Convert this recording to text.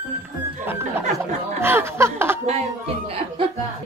아유, 웃긴다.